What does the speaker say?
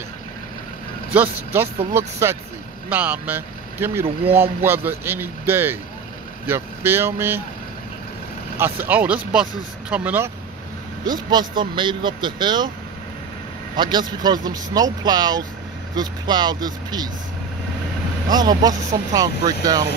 Just to look sexy. Nah, man. Give me the warm weather any day. You feel me? I said, oh, this bus is coming up. This bus done made it up the hill. I guess because them snow plows just plowed this piece. I don't know, buses sometimes break down.